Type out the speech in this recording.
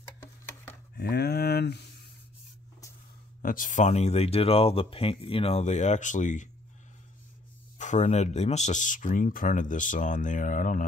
And that's funny. They did all the paint, you know, they actually printed, they must have screen printed this on there. I don't know.